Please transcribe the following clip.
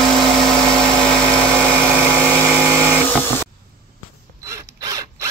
(no speech)